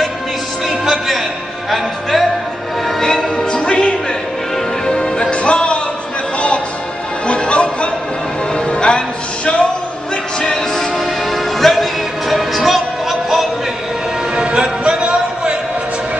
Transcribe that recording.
Make me sleep again, and then in dreaming the clouds, methought, would open and show riches ready to drop upon me, that when I waked,